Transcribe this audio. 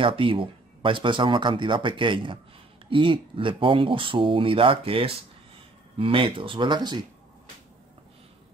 Negativo, va a expresar una cantidad pequeña. Y le pongo su unidad, que es metros, ¿verdad que sí?